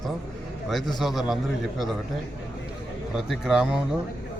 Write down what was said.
రైతు సోదరులందరికీ చెప్పేది ఒకటే, ప్రతి గ్రామంలో